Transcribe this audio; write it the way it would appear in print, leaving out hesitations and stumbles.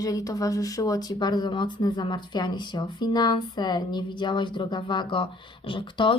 Jeżeli towarzyszyło Ci bardzo mocne zamartwianie się o finanse, nie widziałaś, droga Wago, że ktoś